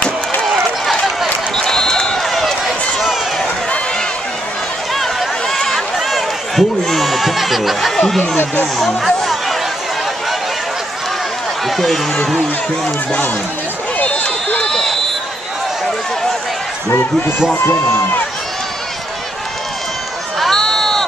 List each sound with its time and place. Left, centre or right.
1.6 s a sound: centre
2.2 s run: centre
4.9 s a sound: centre
8.7 s speech: centre
11.6 s a sound: centre
12.4 s speech: left
13.9 s run: left
17.6 s speech: left
20.3 s run: centre